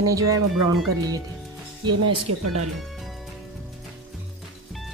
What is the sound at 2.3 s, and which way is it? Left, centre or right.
Speech, right.